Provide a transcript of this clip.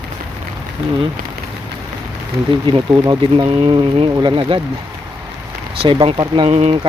Hindi tinutunaw din ng ulan agad. Sa ibang part ng